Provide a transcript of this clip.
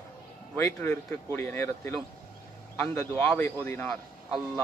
வயிற்றில் இருக்கக்கூடிய நேரத்திலும் அந்த துஆவை ஓதினார். அல்லாஹ்.